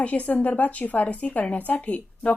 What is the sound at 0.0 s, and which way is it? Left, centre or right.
A woman's voice, left.